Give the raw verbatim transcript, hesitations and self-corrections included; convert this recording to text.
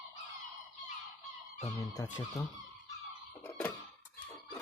Pamiętacie to?